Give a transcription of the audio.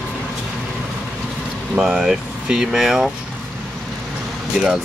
My female, get out of